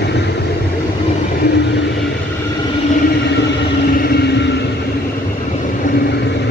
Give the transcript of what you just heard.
(no speech)